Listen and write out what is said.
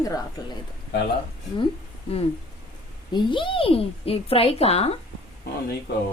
రావట్లేదు. ఎలా? ఇయ్యి ఫ్రైకా? నీకు.